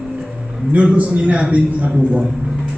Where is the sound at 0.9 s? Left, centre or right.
Right.